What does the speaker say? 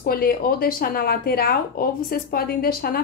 Escolher ou deixar na lateral ou vocês podem deixar na